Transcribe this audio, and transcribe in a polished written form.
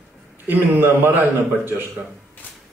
Именно моральная поддержка.